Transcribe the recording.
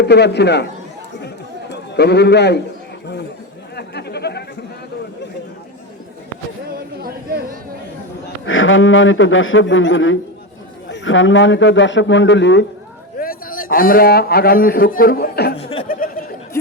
দেখতে পাচ্ছি না। তমরুল ভাই। সম্মানিত দর্শক মণ্ডলী, আমরা আগামী শুক্রবার।